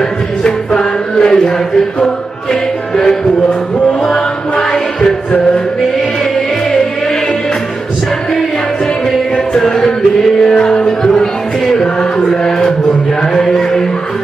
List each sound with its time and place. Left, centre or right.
0.4 s music: left
9.6 s music: centre
11.7 s chant: centre
13.3 s music: centre